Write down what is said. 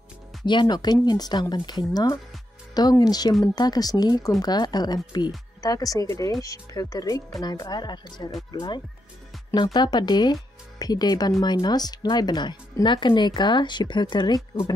Ya no ken ngin sedang ban khen no. To ngin siam menta ka sngi kum ka LMP. Ta ka sngi kade shipeu tarik banai bar ar hajar pulai. Nang ta pade phidei ban minus lai banai. Na kane ka shipeu tarik.